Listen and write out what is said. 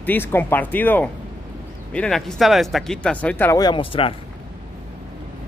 Compartido. Miren, aquí está la de estaquitas, ahorita la voy a mostrar.